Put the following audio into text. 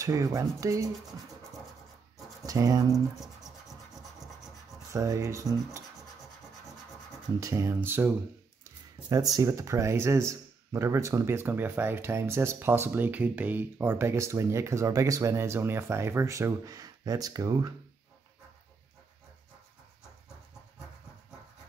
20, 10, 1,000, and 10. So let's see what the prize is. Whatever it's going to be, it's going to be a 5 times. This possibly could be our biggest win yet, because our biggest win is only a fiver. So let's go.